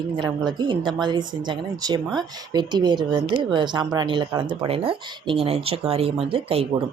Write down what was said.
அப்படிங்கிறவங்களுக்கு இந்த மாதிரி செஞ்சாங்கன்னா நிச்சயமாக வெட்டி வேர் வந்து சாம்பிராணியில் கலந்து போடையில் நீங்கள் நினச்ச காரியம் வந்து கைகூடும்.